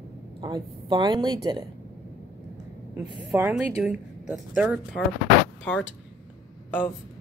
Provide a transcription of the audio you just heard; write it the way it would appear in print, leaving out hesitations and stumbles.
I finally did it. I'm finally doing the third part of